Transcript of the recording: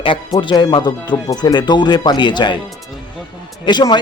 এক পর্যায়ে মাদকদ্রব্য ফেলে দৌড়ে পালিয়ে যায়। এ সময়।